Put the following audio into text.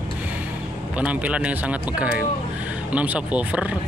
Penampilan yang sangat megah ya. 6 subwoofer.